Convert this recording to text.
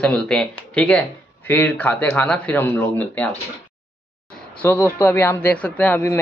से मिलते हैं, ठीक है। फिर खाते खाना, फिर हम लोग मिलते हैं आपसे। सो दोस्तों अभी आप देख सकते हैं अभी।